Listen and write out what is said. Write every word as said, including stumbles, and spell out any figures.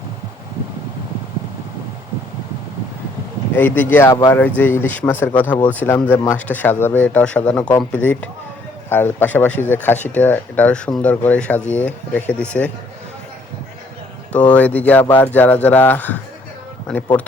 এইদিকে আবার ওই যে ইলিশ মাছের কথা বলছিলাম যে মাছটা সাজাবে, এটাও সাজানো কমপ্লিট। আর পাশাপাশি যে খাসিটা, এটাও সুন্দর করে সাজিয়ে রেখে দিছে। তো এদিকে আবার যারা যারা মানে।